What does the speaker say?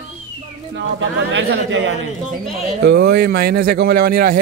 No, para ponérselo, tía Yane. Uy, imagínense cómo le van a ir a